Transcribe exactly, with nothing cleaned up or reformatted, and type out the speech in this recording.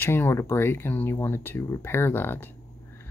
Chain were to break and you wanted to repair that,